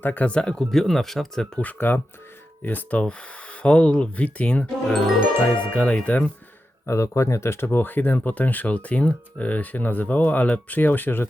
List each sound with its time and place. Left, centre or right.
0.0 s speech: left; by 1.5 s centre
1.5 s speech: left
6.8 s speech: left